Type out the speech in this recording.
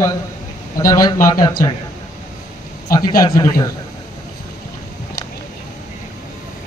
Otherwise mark absent. Akita exhibitor.